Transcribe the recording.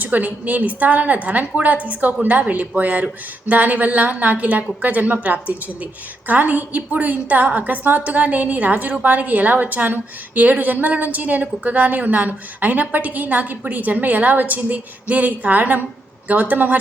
ఉంచుకొని నేను ఇస్తానన్న ధనం కూడా తీసుకోకుండా వెళ్ళిపోయారు. దానివల్ల నాకు ఇలా కుక్క జన్మ ప్రాప్తించింది. కానీ ఇప్పుడు ఇంత అకస్మాత్తుగా నేను ఈ రాజరూపానికి ఎలా వచ్చాను? 7 జన్మల నుంచి నేను కుక్కగానే ఉన్నాను. అయినప్పటికీ నాకు ఇప్పుడు ఈ జన్మ ఎలా వచ్చింది? దీనికి కారణం గౌతమ మహర్షి.